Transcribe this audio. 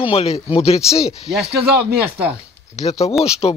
Думали мудрецы. Я сказал место. Для того, чтобы.